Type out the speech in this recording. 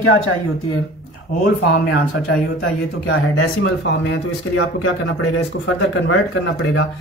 क्या चाहिए होती है, होल फॉर्म में आंसर चाहिए होता है। ये तो क्या है, डेसिमल फॉर्म में है, तो इसके लिए आपको क्या करना पड़ेगा, इसको फर्दर कन्वर्ट करना पड़ेगा।